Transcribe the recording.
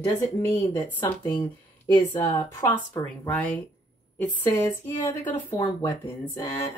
Doesn't mean that something is prospering, right? It says, yeah, they're going to form weapons.